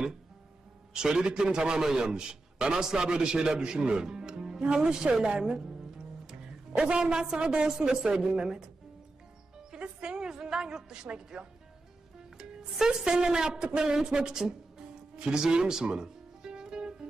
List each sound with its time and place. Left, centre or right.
0.9 s a man's voice: centre
9.8 s music: centre
12.4 s a woman's voice: centre
15.1 s music: centre